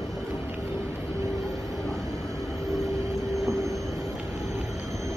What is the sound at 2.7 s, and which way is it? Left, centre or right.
Vehicle, right.